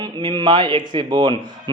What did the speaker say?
மிம்மா எக்ஸிபூன்.